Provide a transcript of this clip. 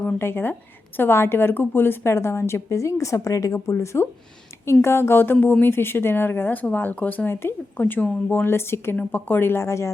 ఉంటాయి కదా, సో వాటి వరకు పులుసు పెడదామని చెప్పేసి ఇంకా సపరేట్గా పులుసు. ఇంకా గౌతమ్ భూమి ఫిష్ తినరు కదా, సో వాళ్ళ కోసం అయితే కొంచెం బోన్లెస్ చికెన్ పకోడీ లాగా.